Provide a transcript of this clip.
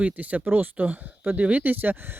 Просто подивитися.